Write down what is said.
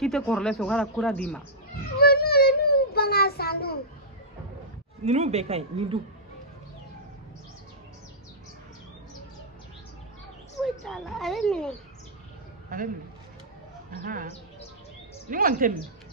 K'i tɛ kɔrɔlen fɛ wala kura d'i ma. Ma n'olu ban ka san dun. Ninnu bɛɛ ka ɲi, nin dun. Foyi t'a la, a bɛ minɛ. A bɛ minɛ. Ahan. Nin kɔni tɛ minɛ.